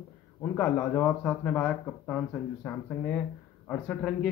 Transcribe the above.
उनका लाजवाब साथ निभाया। कप्तान संजू सैमसन ने 68 रन के।